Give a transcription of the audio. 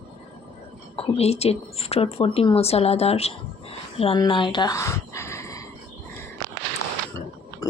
খুবই চটপটি মশলাদার রান্না এটা।